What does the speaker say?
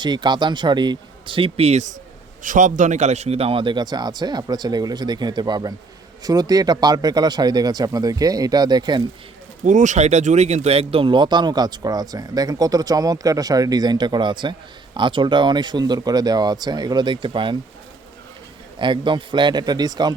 কাতান sari, three piece, সব ধরনের কালেকশন কিন্তু আমাদের কাছে আছে। আপনারা চাইলে এগুলো এসে দেখে নিতে পারবেন। শুরুতেই এটা পার্পেল কালার শাড়ি দেখাচ্ছে আপনাদেরকে। এটা দেখেন, পুরো শাড়িটা জুড়ে কিন্তু একদম লতানো কাজ করা আছে। দেখেন কতটা চমৎকার একটা শাড়ির ডিজাইনটা করা আছে। আঁচলটা অনেক সুন্দর করে দেওয়া আছে। এগুলো দেখতে পারেন, একদম ফ্ল্যাট একটা ডিসকাউন্ট।